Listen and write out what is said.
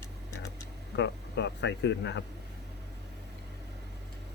นะครับ ก็ประกอบใส่คืนนะครับ